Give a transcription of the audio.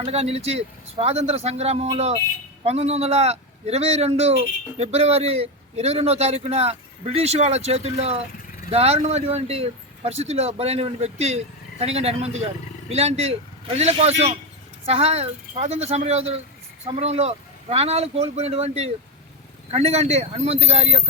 అండగా నిలిచి స్వాతంత్ర సంగ్రామంలో 1922 ఫిబ్రవరి 22వ తారీఖున బ్రిటిష్ వాళ్ళ చేతుల్లో దారుణమైనటువంటి పరిస్థితుల్లో బలైనటువంటి వ్యక్తి కన్నెగంటి హనుమంతు గారు. ఇలాంటి ప్రజల కోసం స్వాతంత్ర సమరంలో ప్రాణాలు కోల్పోయినటువంటి కన్నెగంటి హనుమంతు గారి యొక్క.